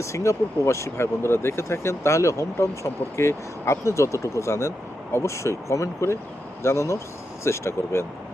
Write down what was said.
Singapore প্রবাসী ভাই বন্ধুরা দেখে থাকেন, তাহলে হোমটাউন সম্পর্কে আপনি যতটুকু জানেন অবশ্যই কমেন্ট করে জানানোর চেষ্টা করবেন।